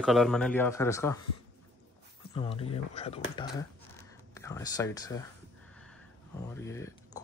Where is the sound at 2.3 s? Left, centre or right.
Centre.